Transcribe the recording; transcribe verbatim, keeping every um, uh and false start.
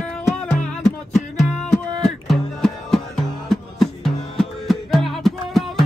ولا على الماتش ناوي، نلعب كورة.